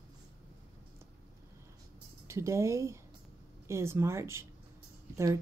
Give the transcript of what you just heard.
Today is March 13th.